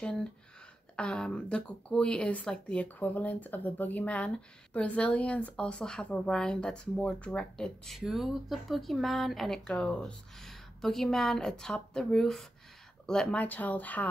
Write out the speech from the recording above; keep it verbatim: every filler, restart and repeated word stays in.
Um, the cucuy is like the equivalent of the boogeyman. Brazilians also have a rhyme that's more directed to the boogeyman, and it goes, "Boogeyman atop the roof, let my child have."